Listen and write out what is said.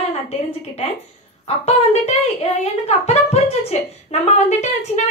நான் தெரிஞ்சுக்கிட்டேன். அப்ப வந்துட்டு எனக்கு அப்பதான் புரிஞ்சிச்சு, நம்ம வந்துட்டு சின்ன